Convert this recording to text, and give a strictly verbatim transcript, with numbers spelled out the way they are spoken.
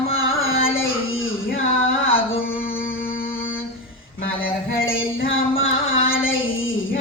மாலையாகும், மலர்களெல்லாம் மாலை.